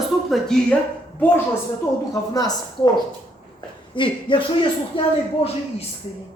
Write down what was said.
Наступна дія Божого Святого Духа в нас, в кожному. І якщо є слухняний Божій істині,